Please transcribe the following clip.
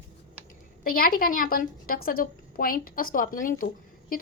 तर या ठिकाणी आपण टक्सचा जो पॉईंट असतो आपला निघतो.